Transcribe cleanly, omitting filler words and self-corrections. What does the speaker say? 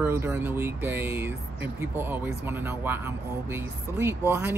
During the weekdays, and people always want to know why I'm always asleep. Well, honey,